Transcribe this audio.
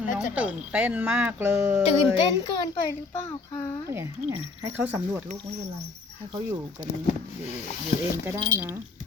น้องตื่นเต้นมากเลย ตื่นเต้นเกินไปหรือเปล่าคะ เนี่ยให้เขาสำรวจลูกไม่เป็นไร ให้เขาอยู่กันอยู่เองก็ได้นะ